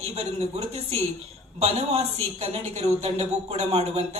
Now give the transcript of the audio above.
ಇವರನ್ನು ಗುರುತಿಸಿ ಬನವಾಸಿ ಕನ್ನಡಿಗರು ತಂಡವು ಕೊಡಮಾಡುವಂತಹ.